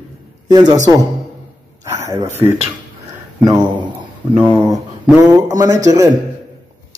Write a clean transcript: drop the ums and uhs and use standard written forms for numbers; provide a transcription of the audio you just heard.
Yenza so. Hayi bafethu. No, no, no, ama Nigerian.